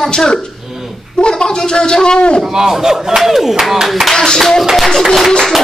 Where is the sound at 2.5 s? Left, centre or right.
Centre.